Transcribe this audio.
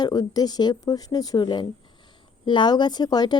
উদ্দেশ্যে প্রশ্ন ছুড়লেন, লাউ গাছে কয়টা?